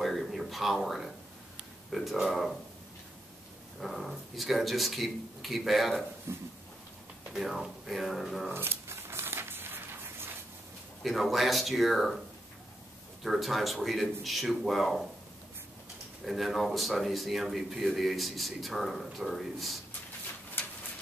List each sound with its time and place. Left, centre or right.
0.0 s a sound: centre
1.9 s speech: centre
3.8 s speech: centre
6.3 s a sound: right
7.3 s speech: centre
8.5 s a sound: right
11.0 s speech: centre
13.2 s speech: centre
16.3 s speech: centre